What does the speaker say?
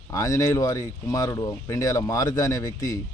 ఆంజనేయులు వారి కుమారుడు పెండ్యాల మారుతి అనే వ్యక్తి.